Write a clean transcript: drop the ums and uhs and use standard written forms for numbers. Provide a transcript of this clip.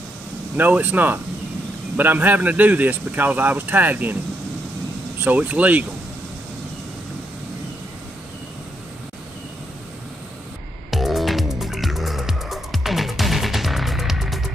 No, it's not. But I'm having to do this because I was tagged in it. So it's legal.